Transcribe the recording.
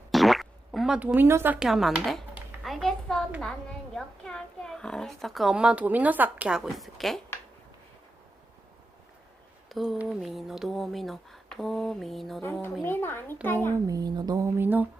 엄마 도미노 쌓기 하면 안 돼? 알겠어. 나는 이렇게 하게 할게. 알았어. 그럼 엄마 도미노 쌓기 하고 있을게. 도미노, 도미노, 도미노, 도미노, 난 도미노 아닐 거야. 도미노, 도미노.